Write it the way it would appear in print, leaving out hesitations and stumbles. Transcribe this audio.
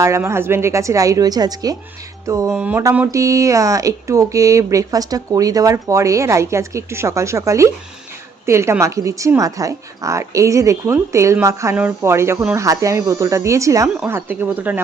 আর আমার হাজব্যান্ডের কাছে রাই রয়েছে আজকে। তো মোটামুটি একটু ওকে ব্রেকফাস্টটা করিয়ে দেওয়ার পরে রাইকে আজকে একটু সকাল সকালই তেলটা মাখিয়ে দিচ্ছি মাথায়। আর এই যে দেখুন, তেল মাখানোর পরে যখন ওর হাতে আমি বোতলটা দিয়েছিলাম, ওর হাত থেকে বোতলটা।